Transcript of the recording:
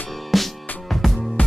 (no speech)